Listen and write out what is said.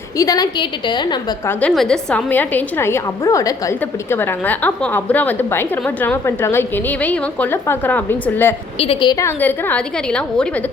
இதெல்லாம் கேட்டுட்டு நம்ம ககன் வந்து செம்மையாக டென்ஷன் ஆகி அபுராவோட கழுத்தை பிடிக்க வராங்க. அப்போ அபுரா வந்து பயங்கரமாக ட்ராமா பண்ணுறாங்க, என்னையவே இவன் கொல்ல பார்க்குறான் அப்படின்னு சொல்ல. இதை கேட்டால் அங்கே இருக்கிற அதிகாரிலாம் ஓடி வந்து